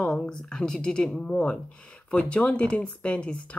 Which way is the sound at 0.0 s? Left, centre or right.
Centre.